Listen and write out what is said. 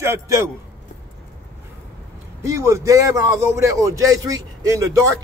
You do? He was dead when I was over there on J Street in the dark.